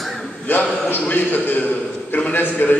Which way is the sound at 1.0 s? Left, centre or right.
Left.